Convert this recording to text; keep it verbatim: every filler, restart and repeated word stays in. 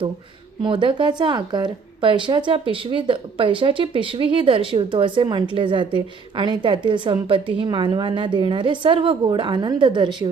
मोदकाचा आकार पैशाच्या पिशवी पैशाची पिशवीही दर्शवितो असे म्हटले जाते आणि त्यातील संपत्ती ही मानवांना देणारे सर्व गोड आनंद दर्शविते.